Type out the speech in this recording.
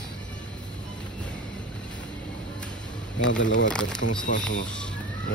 هذا اللواقط 15 ونص.